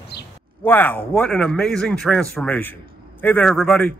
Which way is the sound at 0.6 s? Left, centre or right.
Centre.